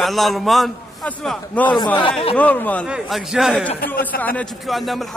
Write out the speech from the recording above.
الألمان. اسمع. Normal normal، راك شايف. جبت له، اسمع، أنا جبت له عندنا من.